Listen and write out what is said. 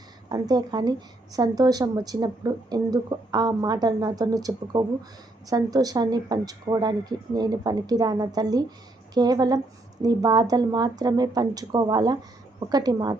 అంతేకాని సంతోషం వచ్చినప్పుడు ఎందుకు ఆ మాటలు నాతో చెప్పుకోవు? సంతోషాన్ని పంచుకోవడానికి నేను పనికిరానా తల్లి? కేవలం నీ బాధలు మాత్రమే పంచుకోవాలా? ఒకటి మాత్రం.